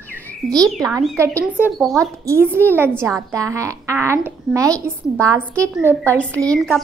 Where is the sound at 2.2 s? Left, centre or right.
Centre.